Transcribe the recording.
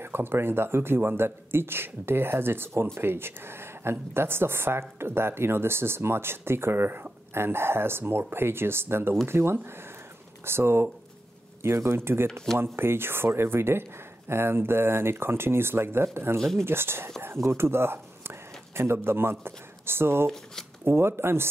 Comparing the weekly one, that each day has its own page, and that's the fact that, you know, this is much thicker and has more pages than the weekly one. So you're going to get one page for every day, and then it continues like that. And let me just go to the end of the month. So what I'm